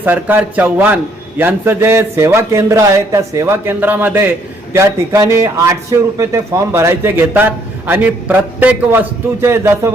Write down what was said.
सरकार चव्हाण यांचं जे सेवा केंद्र आहे, त्या सेवा केंद्रामध्ये त्या ठिकाणी 800 रुपये ते फॉर्म भरायचे घेतात आणि प्रत्येक वस्तूचे जसं.